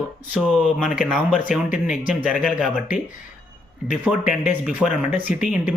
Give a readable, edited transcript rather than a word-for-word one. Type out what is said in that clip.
So మనకి November 17 exam జరగాలి కాబట్టి before 10 days before అనమాట సిటీ.